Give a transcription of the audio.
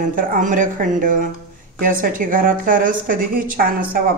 नंतर आम्रखंड यासाठी घरातला रस कधीही छान असा.